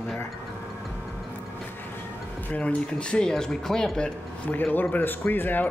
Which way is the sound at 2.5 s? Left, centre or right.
Centre.